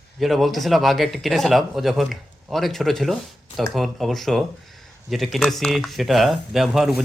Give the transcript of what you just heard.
যেটা বলতেছিলাম, আগে একটা কিনেছিলাম, ও যখন অনেক ছোট ছিল তখন। অবশ্য যেটা কিনেছি সেটা ব্যবহার।